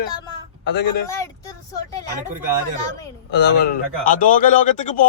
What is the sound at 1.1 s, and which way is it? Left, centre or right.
Vehicle, centre.